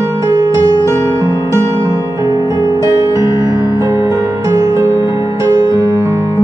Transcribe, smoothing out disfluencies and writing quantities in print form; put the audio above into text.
(no speech)